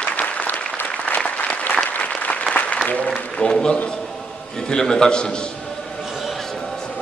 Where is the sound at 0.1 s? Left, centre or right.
Left.